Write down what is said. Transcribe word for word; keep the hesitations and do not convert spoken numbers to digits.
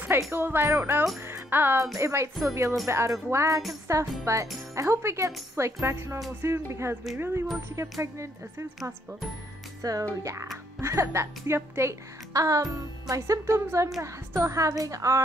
Cycles, I don't know. Um, it might still be a little bit out of whack and stuff, but I hope it gets like back to normal soon because we really want to get pregnant as soon as possible. So yeah, that's the update. Um, my symptoms I'm still having are